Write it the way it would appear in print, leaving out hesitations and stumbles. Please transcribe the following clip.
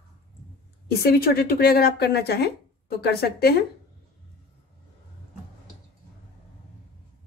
इससे भी छोटे टुकड़े अगर आप करना चाहें तो कर सकते हैं।